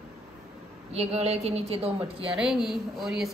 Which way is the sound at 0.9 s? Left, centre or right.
Right.